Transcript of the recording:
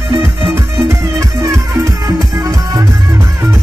(no speech)